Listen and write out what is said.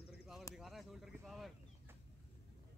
Shoulder की power दिखा रहा है, शोल्डर की पावर।